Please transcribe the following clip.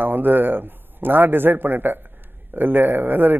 நான் டிசைட் பண்ணிட்டேன், இல்லை வெதர்.